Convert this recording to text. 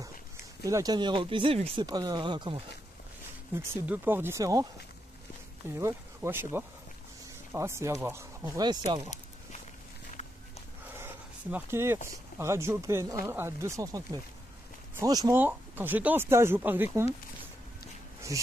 Et la caméra au PC, vu que c'est pas comment, vu que c'est deux ports différents. Et ouais, je sais pas. Ah, c'est à voir. En vrai, c'est à voir. C'est marqué radio PN1 à 230 mètres. Franchement, quand j'étais en stage au Parc des Cons,